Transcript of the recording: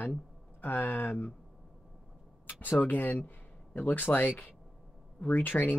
So again, it looks like retraining.